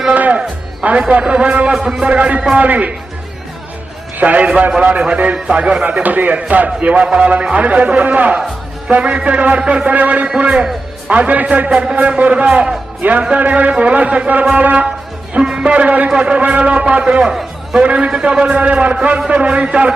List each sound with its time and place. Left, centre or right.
0.1 s a man's voice: right
4.2 s a man's voice: right